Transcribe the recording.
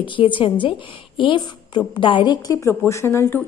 দেখিয়েছেন যে F directly proportional to